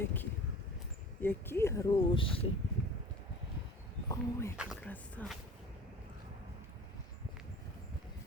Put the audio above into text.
Які груші. Ой, яка краса.